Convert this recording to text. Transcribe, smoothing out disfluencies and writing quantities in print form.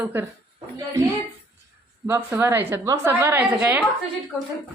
लवकर. लगेच. बॉक्स भरायच्यात, बॉक्सात भरायचं काय? बॉक्स चिटकवतो.